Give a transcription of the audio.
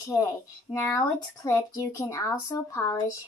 Okay, now it's clipped. You can also polish.